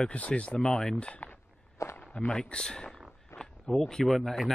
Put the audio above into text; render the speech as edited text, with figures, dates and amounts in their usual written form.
Focuses the mind and makes a walk you weren't that.